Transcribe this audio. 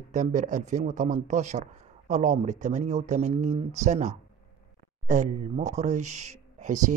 سبتمبر 2018، العمر 88 سنة. المخرج حسين.